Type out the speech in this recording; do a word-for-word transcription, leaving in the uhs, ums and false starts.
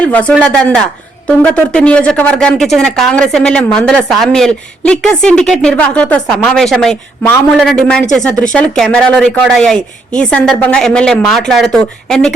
వసూళ్ల దందా. తుంగతుర్తి నియోజకవర్గానికి చెందిన కాంగ్రెస్ ఎమ్మెల్యే మందుల Samuel liquor syndicate నిర్వాహకులతో సమావేశమై మామూళ్లను డిమాండ్ చేసిన దృశ్యాలు కెమెరాలో రికార్డయ్యాయి. ఈ సందర్భంగా ఎమ్మెల్యే మాట్లాడుతూ, ఎన్నికల